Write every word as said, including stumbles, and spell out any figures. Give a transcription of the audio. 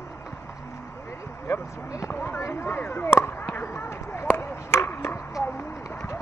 Ready? Yep. Eight, five, two. That was a stupid miss by me.